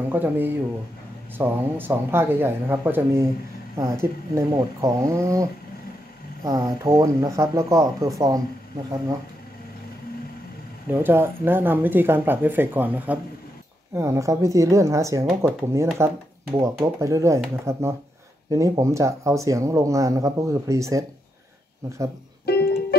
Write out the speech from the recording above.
ก็จะมีอยู่ สองภาคใหญ่ๆนะครับ ก็จะมีที่ในโหมดของ โทนนะครับ แล้วก็ Perform นะครับเนาะ เดี๋ยวจะแนะนำวิธีการปรับเอฟเฟกต์ก่อนนะครับ นะครับ วิธีเลื่อนหาเสียงก็กดปุ่มนี้นะครับ บวกลบไปเรื่อยๆนะครับเนาะทีนี้ผมจะเอาเสียงโรงงานนะครับ ก็คือ preset นะครับ